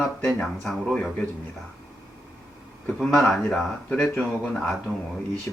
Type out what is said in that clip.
혼합된 양상으로 여겨집니다. 그뿐만 아니라 뚜렛 증후군 아동의